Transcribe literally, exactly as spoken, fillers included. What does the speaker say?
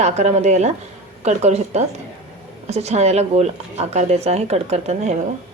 आकारामध्ये याला कट करू शकतात. असं छान याला गोल आकार द्यायचा आहे कट करताना. हे बघा.